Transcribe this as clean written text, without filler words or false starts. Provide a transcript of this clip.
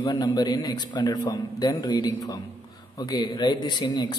Given number in expanded form, then reading form. Okay, write this in